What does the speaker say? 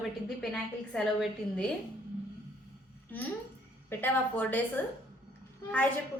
పెట్టింది, పినాకిల్కి సెలవు పెట్టింది. పెట్టావా 4 డేస్? హాయ్ చెప్పు.